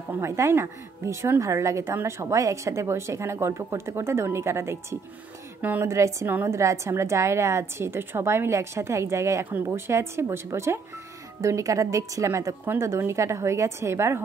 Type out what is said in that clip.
হয়, তাই না? ভীষণ ভালো লাগে। তো আমরা সবাই একসাথে বসে এখানে গল্প করতে করতে দণ্ডি কাটা দেখছি। ননদরা এসেছে, ননদরা আছে, আমরা জায়রা আছি, তো সবাই মিলে একসাথে এক জায়গায় এখন বসে আছি। বসে বসে দণ্ডি কাটা দেখছিলাম এতক্ষণ। তো দণ্ডি কাটা হয়ে গেছে, এবার।